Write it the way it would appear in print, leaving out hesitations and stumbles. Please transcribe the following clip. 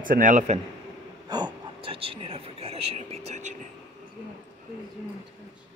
It's an elephant. Oh, I'm touching it. I forgot I shouldn't be touching it. Yeah, please don't touch.